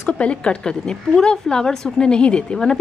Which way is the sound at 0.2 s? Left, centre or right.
Left.